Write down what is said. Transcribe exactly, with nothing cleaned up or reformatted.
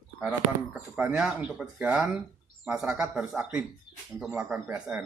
Harapan kedepannya untuk pencegahan, masyarakat harus aktif untuk melakukan P S N.